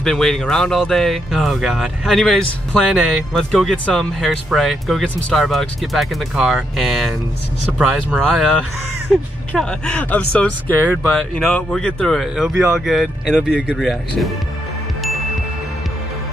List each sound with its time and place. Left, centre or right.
0.0 s speech: centre
3.7 s speech: centre
9.6 s speech: centre
11.0 s speech: centre
12.2 s speech: centre
13.7 s speech: centre